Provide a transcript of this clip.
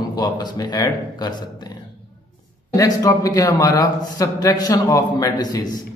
उनको आपस में ऐड कर सकते हैं। नेक्स्ट टॉपिक है हमारा subtraction of matrices.